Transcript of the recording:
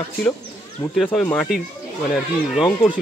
ছিল মূর্তিটা সবাই মাটির মানে আর কি রং করছিল।